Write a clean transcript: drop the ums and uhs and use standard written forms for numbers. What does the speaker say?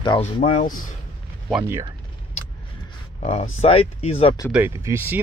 1,000 miles, 1 year. Site is up to date. If you see